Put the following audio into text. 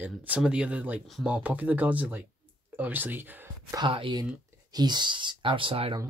And some of the other like more popular gods are like obviously partying. He's outside on